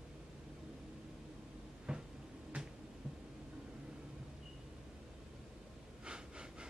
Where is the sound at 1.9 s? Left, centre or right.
Centre.